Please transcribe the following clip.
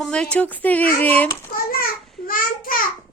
Onları çok severim. Kola, mantı.